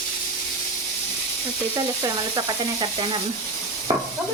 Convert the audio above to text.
तर ते झाल्याशिवाय मला चपात्या नाही करता येणार ना.